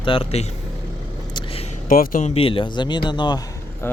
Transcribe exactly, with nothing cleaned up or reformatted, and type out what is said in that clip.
Тертий. По автомобілю замінено.